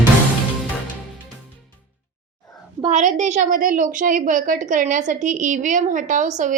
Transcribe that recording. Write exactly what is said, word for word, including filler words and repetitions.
भारत देशामध्ये लोकशाही बळकट करण्यासाठी ईव्हीएम हटाव.